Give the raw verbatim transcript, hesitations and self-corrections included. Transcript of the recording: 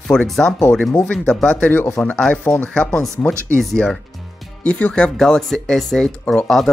For example, removing the battery of an iPhone happens much easier. If you have Galaxy S eight or other